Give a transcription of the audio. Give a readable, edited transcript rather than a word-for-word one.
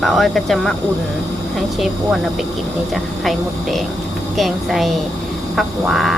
ป้าอ้อยก็จะมาอุ่นให้เชฟอ้วนเอาไปกินนี่จ้ะไข่มดแดง แกงใส่ผักหวา